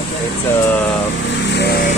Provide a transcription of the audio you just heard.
It's